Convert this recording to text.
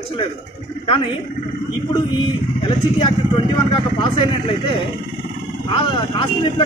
లేదు. కానీ ఇప్పుడు ఈ ఎలక్ట్రిసిటీ యాక్ట్ 21 కాక పాస్ అయినట్లయితే కాస్ట్.